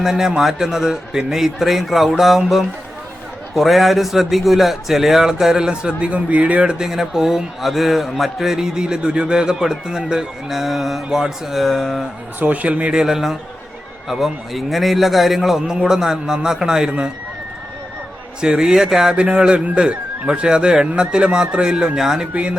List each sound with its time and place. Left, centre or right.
0.0 s a man's voice: centre
3.5 s a man's voice: centre
6.1 s a man's voice: right
6.8 s a man's voice: centre
12.6 s a man's voice: right
18.3 s a man's voice: centre
19.1 s a man's voice: right
22.3 s a man's voice: right